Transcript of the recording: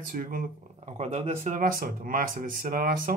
Segundo ao quadrado da aceleração. Então, massa vezes aceleração.